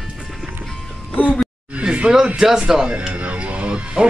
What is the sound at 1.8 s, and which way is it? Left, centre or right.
Speech, right.